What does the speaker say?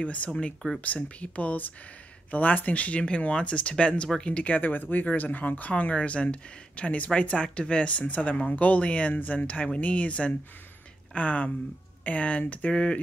With so many groups and peoples. The last thing Xi Jinping wants is Tibetans working together with Uyghurs and Hong Kongers and Chinese rights activists and Southern Mongolians and Taiwanese and there.